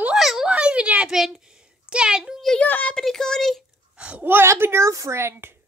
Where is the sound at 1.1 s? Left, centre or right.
Centre.